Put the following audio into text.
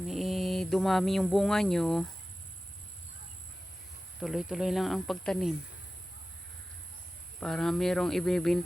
Dumami yung bunga nyo. Tuloy-tuloy lang ang pagtanim para merong ibebenta.